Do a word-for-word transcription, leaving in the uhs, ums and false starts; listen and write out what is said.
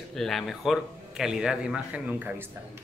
La mejor calidad de imagen nunca vista.